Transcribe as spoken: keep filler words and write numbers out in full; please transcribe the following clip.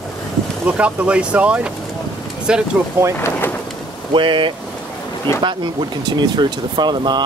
Look up the lee side, set it to a point where the batten would continue through to the front of the mast.